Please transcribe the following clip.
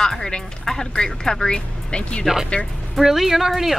Not hurting. I had a great recovery. Thank you, doctor. Really? You're not hurting at